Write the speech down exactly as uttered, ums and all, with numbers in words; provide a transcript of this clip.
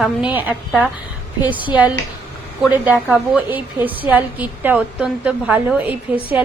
সামনে একটা ফেসিয়াল করে দেখাবো। এই ফেসিয়াল কিটটা অত্যন্ত ভালো। এই ফেসিয়াল।